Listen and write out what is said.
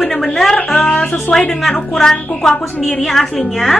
Bener-bener sesuai dengan ukuran kuku aku sendiri yang aslinya.